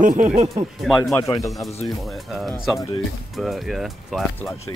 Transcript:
My drone doesn't have a zoom on it, some do, but yeah, so I have to actually